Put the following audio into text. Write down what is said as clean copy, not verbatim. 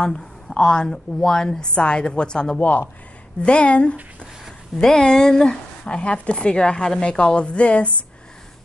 On one side of what's on the wall. Then I have to figure out how to make all of this.